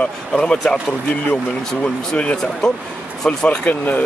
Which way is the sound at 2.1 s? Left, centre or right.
Left.